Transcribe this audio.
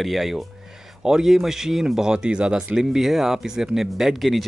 आई हो। और ये मशीन बहुत ही ज़्यादा स्लिम भी है, आप इसे अपने बेड के नीचे।